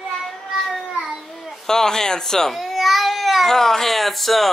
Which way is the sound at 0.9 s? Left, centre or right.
Centre.